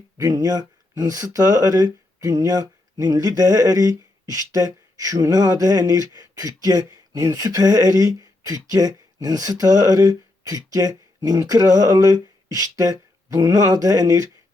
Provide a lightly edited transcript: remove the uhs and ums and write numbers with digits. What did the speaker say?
Dünyanın starı, dünyanın lideri, işte şuna denir Türkiye'nin süperi, Türkiye'nin starı, Türkiye'nin kralı, işte buna denir.